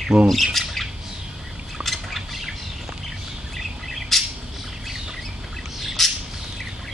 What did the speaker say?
Launch.